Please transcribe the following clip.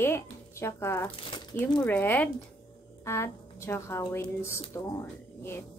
Tsaka yung red, at tsaka Winston.